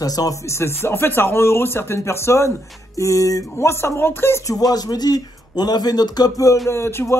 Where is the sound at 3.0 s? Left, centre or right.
Left.